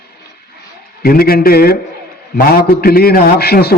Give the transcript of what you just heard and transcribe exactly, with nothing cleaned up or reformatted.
ఎందుకంటే మాకు తెలియని ఆప్షన్స్.